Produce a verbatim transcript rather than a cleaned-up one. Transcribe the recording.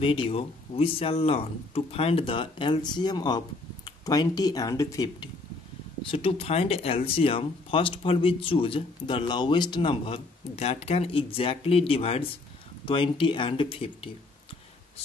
Video we shall learn to find the L C M of twenty and fifty. So to find L C M, first of all we choose the lowest number that can exactly divide twenty and fifty.